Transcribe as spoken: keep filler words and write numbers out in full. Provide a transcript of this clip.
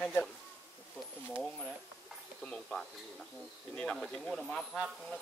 ชั่วโมงแล้ว ชั่วโมงกว่าที่นี่นะที่นี่หนักกว่าที่อื่น มาพักแล้ว